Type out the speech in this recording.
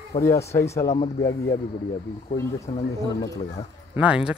पर यह सही सलामत भी आ गई, यह भी बढ़िया भी, कोई इंजेक्शन मत लगा। ना। इंजेक्शन।